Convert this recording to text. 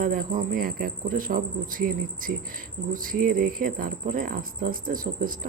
দেখো আমি এক এক করে সব গুছিয়ে নিচ্ছি, গুছিয়ে রেখে তারপরে আস্তে আস্তে শোকেসটা।